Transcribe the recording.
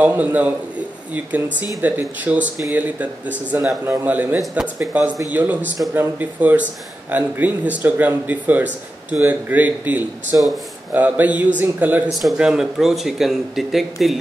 Normal. Now you can see that it shows clearly that this is an abnormal image. That's because the yellow histogram differs and green histogram differs to a great deal. So by using color histogram approach, you can detect the